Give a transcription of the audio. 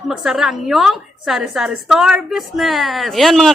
Magsara ang iyong sari-sari store business. Ayan mga